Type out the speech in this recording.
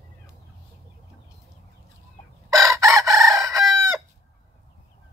(no speech)